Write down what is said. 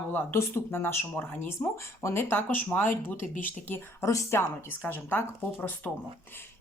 Була доступна нашому організму, вони також мають бути більш такі розтягнуті, скажімо так, по-простому.